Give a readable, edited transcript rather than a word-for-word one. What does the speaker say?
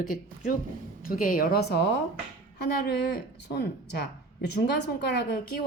이렇게 쭉 두 개 열어서 하나를 손, 자, 중간 손가락을 끼워.